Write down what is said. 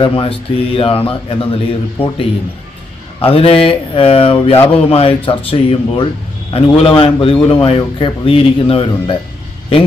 സ്ഥിതിയിലാണ് എന്ന നിലയിൽ റിപ്പോർട്ട് ചെയ്യുന്നത്. അതിനെ വ്യാപകമായി ചർച്ച ചെയ്യുമ്പോൾ അനുകൂലമായും പ്രതികൂലമായും ഒക്കെ പ്രതികരിക്കുന്നവരുണ്ട്.